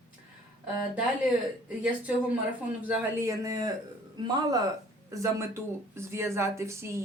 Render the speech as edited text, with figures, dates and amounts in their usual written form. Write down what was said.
Далі я з цього марафону взагалі не мала за мету зв'язати всі.